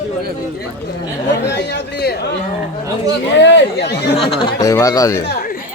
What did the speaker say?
જય માતાજી.